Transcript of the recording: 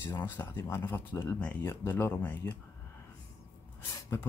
Ci sono stati, ma hanno fatto del meglio, del loro meglio per